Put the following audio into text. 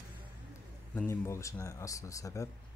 Buning bo'lishini asl sabab.